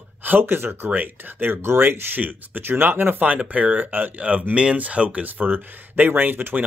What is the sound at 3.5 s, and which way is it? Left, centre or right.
Speech, right.